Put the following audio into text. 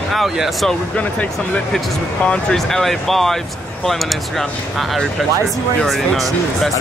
Out yet, so we're gonna take some lit pictures with palm trees, LA vibes. Follow him on Instagram at Ari Petrou. Why is he wearing You already know. Shoes? Best.